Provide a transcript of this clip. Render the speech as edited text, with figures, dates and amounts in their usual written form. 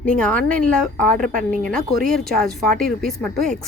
நீங்கள் ஆன்லைனில் ஆர்டர் பண்ணிங்கன்னா courier charge 40 rupees மட்டும்.